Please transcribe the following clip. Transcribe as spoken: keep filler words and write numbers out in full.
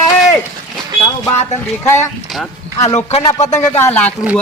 એ, તારો બા તને દેખાય? આ લોખંડના પતંગ કે આ લાકડું?